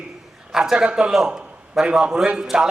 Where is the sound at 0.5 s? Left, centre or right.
Centre.